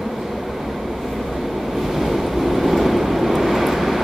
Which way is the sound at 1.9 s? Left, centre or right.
Centre.